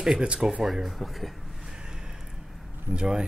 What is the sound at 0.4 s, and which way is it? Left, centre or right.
Speech, centre.